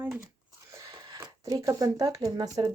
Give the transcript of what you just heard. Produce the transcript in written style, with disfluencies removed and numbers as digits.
Трійка пентаклів на середині.